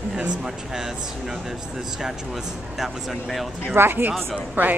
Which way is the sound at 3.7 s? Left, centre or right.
Right.